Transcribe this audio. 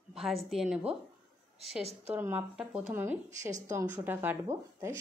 ভাঁজ দিয়ে নেব। শেস্তর মাপটা প্রথম আমি শেস্ত অংশটা কাটবো, তাই।